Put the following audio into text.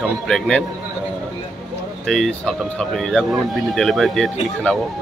Pregnant tei saltam salbrwi yagulo bini delivery date hinui khwnao.